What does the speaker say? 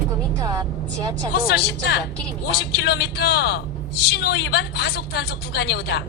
9m 앞 지하차도 헛설 오른쪽 식단 옆길입니다. 50km 신호위반 과속단속 구간이오다.